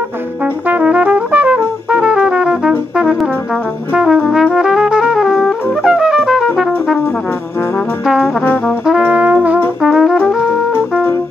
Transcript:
(no speech)